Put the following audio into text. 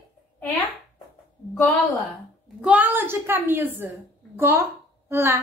É gola. Gola de camisa. Gola.